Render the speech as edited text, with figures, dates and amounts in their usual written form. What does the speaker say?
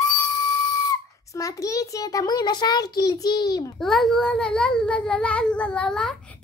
Смотрите, это мы на шарике летим. Ла-ла-ла-ла-ла-ла-ла-ла-ла.